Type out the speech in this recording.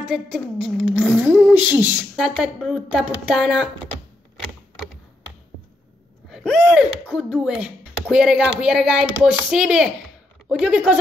Salta, brutta puttana. Q2. Qui raga, è impossibile. Oddio, che cosa.